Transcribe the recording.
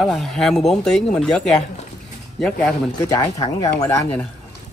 Đó là 24 tiếng mình vớt ra. Vớt ra thì mình cứ chải thẳng ra ngoài đam vậy nè.